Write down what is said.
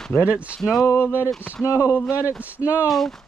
Let it snow, let it snow, let it snow.